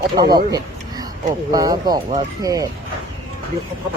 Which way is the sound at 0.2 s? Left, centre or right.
Centre.